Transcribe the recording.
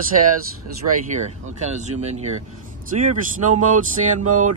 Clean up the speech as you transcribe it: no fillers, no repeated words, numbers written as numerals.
This has is right here. I'll kind of zoom in here. So you have your snow mode, sand mode,